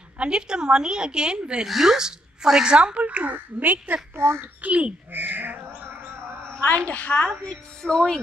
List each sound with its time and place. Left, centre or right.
0.2 s a woman's voice: right
1.7 s speech: centre
3.0 s a child's voice: right
4.1 s a child's voice: right
4.4 s a child's voice: right
6.9 s a woman's voice: left
7.8 s speech: centre